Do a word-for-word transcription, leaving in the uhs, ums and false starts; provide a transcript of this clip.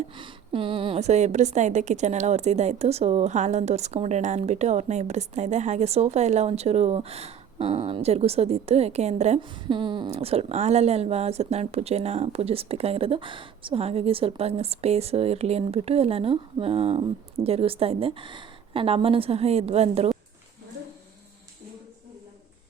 So ಎಬ್ರಿಸ್ತಾ ಇದ್ದೆ, ಕಿಚನೆಲ್ಲ ಒರೆಸಿದ್ದಾಯಿತು. So ಹಾಲೊಂದು ಒರೆಸ್ಕೊಂಬಿಡೋಣ ಅಂದ್ಬಿಟ್ಟು ಅವ್ರನ್ನ ಎಬ್ರಿಸ್ತಾ ಇದ್ದೆ. ಹಾಗೆ ಸೋಫಾ ಎಲ್ಲ ಒಂಚೂರು ಜರುಗಿಸೋದಿತ್ತು, ಯಾಕೆ ಅಂದರೆ ಸ್ವಲ್ಪ ಹಾಲಲ್ಲೇ ಅಲ್ವಾ ಸತ್ಯನಾರಾಯಣ ಪೂಜೆನ ಪೂಜಿಸ್ಬೇಕಾಗಿರೋದು. ಸೊ ಹಾಗಾಗಿ ಸ್ವಲ್ಪ ಸ್ಪೇಸು ಇರಲಿ ಅಂದ್ಬಿಟ್ಟು ಎಲ್ಲನೂ ಜರುಗಿಸ್ತಾ ಇದ್ದೆ. ಆ್ಯಂಡ್ ಅಮ್ಮನೂ ಸಹ ಎದ್ದು ಬಂದರು.